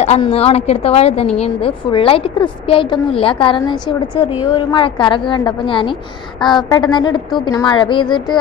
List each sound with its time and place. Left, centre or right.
0.0 s a woman's voice: left